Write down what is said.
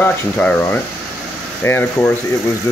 Traction tire on it. And of course, it was